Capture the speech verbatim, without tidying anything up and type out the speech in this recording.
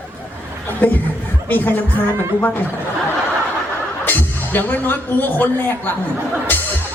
เฮ้ยมีใครรำคาญเหมือนกูบ้างเนี่ย อย่างน้อยๆกูก็คนแรกล่ะ